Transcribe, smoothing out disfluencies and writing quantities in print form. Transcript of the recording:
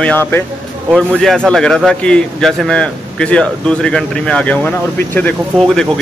यहाँ पे, और मुझे ऐसा लग रहा था कि जैसे मैं किसी दूसरी कंट्री में आ गया हूँ ना। और पीछे देखो फोग देखो।